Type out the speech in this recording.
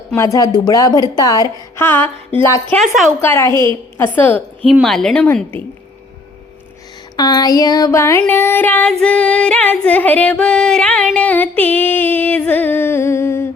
माझा दुबळा भरतार हा लाख्या सावकार आहे, असं ही मालण म्हणते. आय बाण राज राज हरभराण तेज.